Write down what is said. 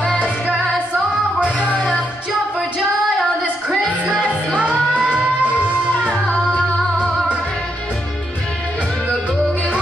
Dress on, we're gonna jump for joy on this Christmas morn. The boogie.